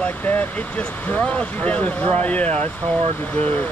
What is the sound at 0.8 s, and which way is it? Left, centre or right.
Speech, centre.